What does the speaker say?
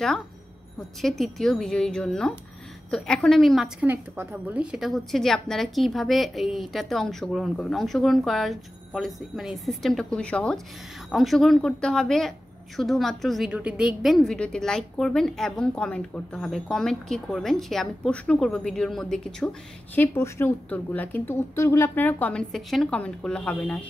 হচ্ছে তৃতীয় বিজয়ীর জন্য। তো এখন আমি মাঝখানে একটা কথা বলি, সেটা হচ্ছে যে আপনারা কিভাবে এইটাতে অংশগ্রহণ করবেন। অংশগ্রহণ করার পলিসি মানে সিস্টেমটা খুবই সহজ। অংশগ্রহণ করতে হবে শুধুমাত্র ভিডিওটি দেখবেন, ভিডিওটি লাইক করবেন এবং কমেন্ট করতে হবে। কমেন্ট কি করবেন, সে আমি প্রশ্ন করব ভিডিওর মধ্যে কিছু, সেই প্রশ্নের উত্তরগুলো, কিন্তু উত্তরগুলো আপনারা কমেন্ট সেকশনে কমেন্ট করলে হবে না।